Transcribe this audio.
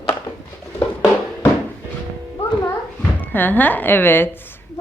Bu mu? Hı hı, evet.